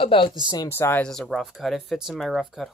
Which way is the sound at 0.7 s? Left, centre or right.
Left.